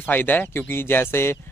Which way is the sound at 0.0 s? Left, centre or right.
Left.